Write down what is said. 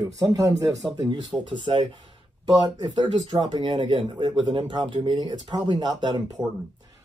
Sometimes they have something useful to say, but if they're just dropping in, again, with an impromptu meeting, it's probably not that important.